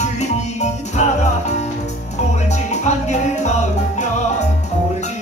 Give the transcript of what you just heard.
그림이 바다. 오렌지 반 개를 넣으면 오렌지.